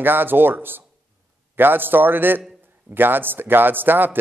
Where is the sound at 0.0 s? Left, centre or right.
Right.